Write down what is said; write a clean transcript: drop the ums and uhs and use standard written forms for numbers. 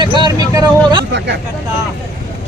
ಕಾರ್ಮಿಕರ ಹೋರಾಟ.